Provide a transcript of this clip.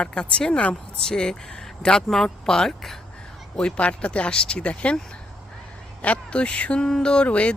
Park আছে, নাম হচ্ছে ডার্টমাউথ পার্ক। ওই পার্কটাতে আসছি। দেখেন এত সুন্দর।